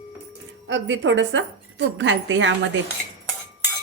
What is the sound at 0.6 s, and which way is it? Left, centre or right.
A woman's voice, right.